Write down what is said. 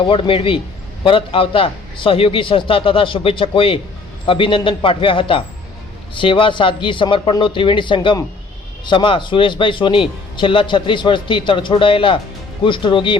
Award મેળવી પરત આવતા સહયોગી સંસ્થા તથા શુભેચ્છકોએ અભિનંદન પાઠવ્યા હતા. સેવા, સાદગી, સમર્પણનો ત્રિવેણી સંગમ સમા સુરેશભાઈ સોની છેલ્લા 36 વર્ષથી તરછોડાયેલા કુષ્ઠ રોગી.